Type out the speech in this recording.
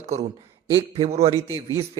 करून 1 फेब्रुवारी ते 20.